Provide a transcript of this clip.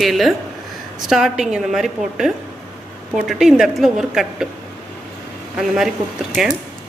Starting இந்த மாதிரி போட்டுட்டு இந்த இடத்துல ஒரு கட்டு அந்த மாதிரி கொடுத்துருக்கேன்.